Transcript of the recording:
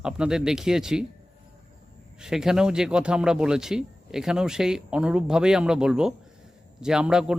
আপনাদের দেখিয়েছি, সেখানেও যে কথা আমরা বলেছি এখানেও সেই অনুরূপভাবেই আমরা বলবো যে আমরা কোনো।